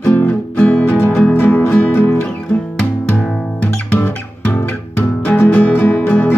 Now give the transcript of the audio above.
(no speech)